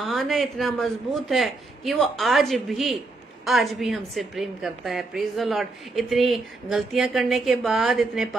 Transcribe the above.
महान है, इतना मजबूत है कि वो आज भी हमसे प्रेम करता है। Praise the Lord. इतनी गलतियां करने के बाद, इतने।